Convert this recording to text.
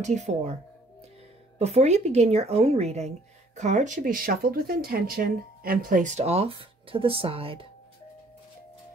24. Before you begin your own reading, cards should be shuffled with intention and placed off to the side.